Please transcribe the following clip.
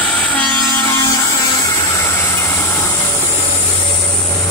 (no speech)